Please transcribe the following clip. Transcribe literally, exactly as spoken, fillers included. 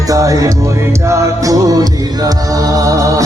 তাই বইটা খুলি না।